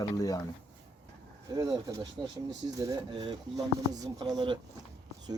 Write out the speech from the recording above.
Yani. Evet arkadaşlar, şimdi sizlere kullandığımız zımparaları